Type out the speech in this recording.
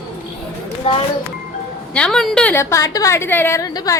എന്താണ്? ഞാൻ മുണ്ടൂല, പാട്ട് പാടി തരാറുണ്ട്.